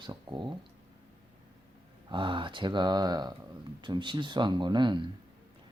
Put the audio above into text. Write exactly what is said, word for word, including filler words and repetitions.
없었고, 아, 제가 좀 실수한 거는